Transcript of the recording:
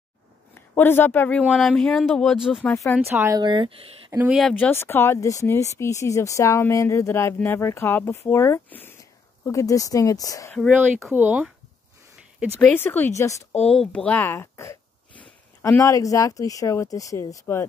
What is up, everyone? I'm here in the woods with my friend Tyler, and we have just caught this new species of salamander that I've never caught before. Look at this thing, it's really cool. It's basically just all black. I'm not exactly sure what this is, but